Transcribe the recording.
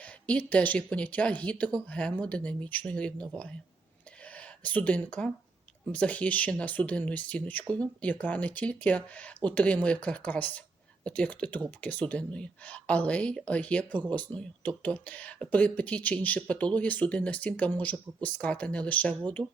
І теж є поняття гідрогемодинамічної рівноваги. Судинка захищена судинною стіночкою, яка не тільки утримує каркас, як трубки судинної, але й є порозною. Тобто при тій чи іншій патології судинна стінка може пропускати не лише воду,